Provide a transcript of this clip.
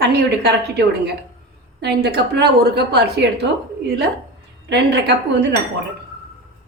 தண்ணி விட்டு கரைச்சிட்டு விடுங்க. நான் இந்த கப்பில் ஒரு கப் அரிசி எடுத்தோம். இதில் 2.5 கப்பு வந்து நான் போடுறேன்.